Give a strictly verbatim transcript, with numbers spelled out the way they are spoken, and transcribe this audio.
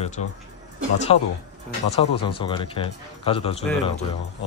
였죠? 마차도 네. 마차도 선수가 이렇게 가져다 주더라고요. 네.